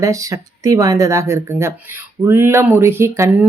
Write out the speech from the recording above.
சக்தி வாய்ந்ததாக இருக்குங்க. உள்ள முருகி.